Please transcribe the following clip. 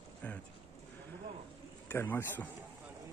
Evet. Termal su.